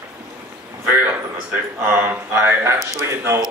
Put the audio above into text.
Very optimistic. I actually know